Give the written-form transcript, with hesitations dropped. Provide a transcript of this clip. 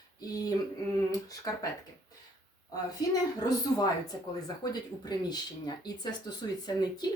І шкарпетки. Фіни роззуваються, коли заходять у приміщення. І це стосується не тільки